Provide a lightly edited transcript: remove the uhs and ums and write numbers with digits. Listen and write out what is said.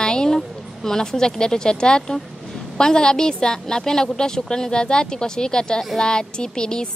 Aina, mwanafunzi wa kidato cha tatu. Kwanza kabisa napenda kutoa shukrani za dhati kwa shirika la TPDC.